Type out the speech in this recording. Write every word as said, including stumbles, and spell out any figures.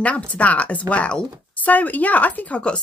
Nabbed that as well. So yeah, I think I got